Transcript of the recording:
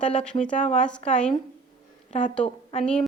लक्ष्मीचा वास कायम राहतो आणि.